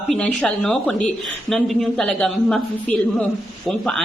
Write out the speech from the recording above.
Financial, no? Kundi nandun yung talagang mafe-feel mo kung paano.